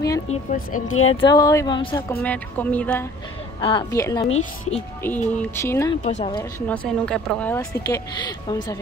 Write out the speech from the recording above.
Bien, y pues el día de hoy vamos a comer comida vietnamís y china. Pues a ver, no sé, nunca he probado, así que vamos a ver.